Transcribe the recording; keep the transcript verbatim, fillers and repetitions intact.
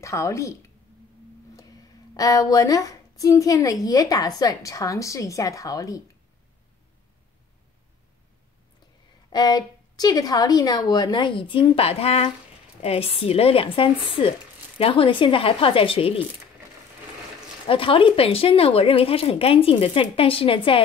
陶粒。呃，我呢今天呢也打算尝试一下陶粒。呃，这个陶粒呢，我呢已经把它呃洗了两三次，然后呢现在还泡在水里。呃，陶粒本身呢，我认为它是很干净的，在但是呢，在。